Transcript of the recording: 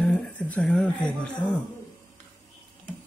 Exagerado que tamam.